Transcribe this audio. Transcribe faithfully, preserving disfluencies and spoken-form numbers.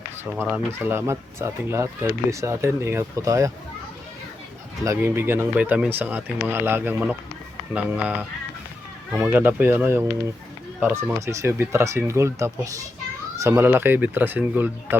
So maraming salamat sa ating lahat. God bless sa atin. Ingat po tayo. At laging bigyan ng vitamins ang ating mga alagang manok ng uh, ang maganda po yun, ano, yung para sa mga sisiw, Vetracin Gold, tapos sa malalaki, Vetracin Gold.